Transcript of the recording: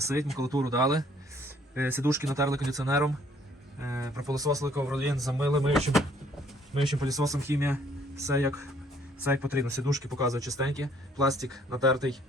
Висить, макулатуру дали. Сідушки натерли кондиціонером. Пропилососили ковролін, замили миючим пилісосом, хімія. Все як потрібно. Сідушки показують чистенькі, пластик натертий.